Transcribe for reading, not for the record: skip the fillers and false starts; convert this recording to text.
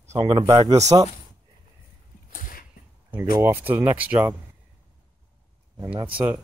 So I'm going to bag this up and go off to the next job. And that's it.